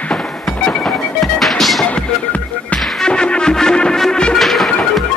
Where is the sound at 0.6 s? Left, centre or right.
Centre.